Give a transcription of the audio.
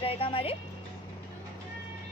रहेगा हमारे।